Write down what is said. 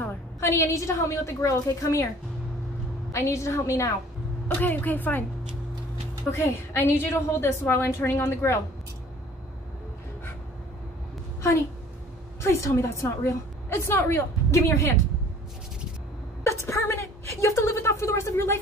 Honey, I need you to help me with the grill, okay? Come here. I need you to help me now. Okay, fine. Okay, I need you to hold this while I'm turning on the grill. Honey, please tell me that's not real. It's not real. Give me your hand. That's permanent. You have to live with that for the rest of your life.